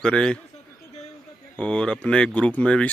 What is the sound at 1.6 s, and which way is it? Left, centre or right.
Speech, centre.